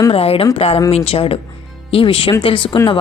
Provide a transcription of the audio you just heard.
రాయడం ప్రారంభించాడు. ఈ విషయం తెలుసుకున్న